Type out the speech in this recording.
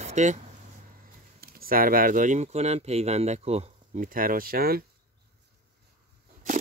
سربرداری می‌کنم، پیوندک رو میتراشم.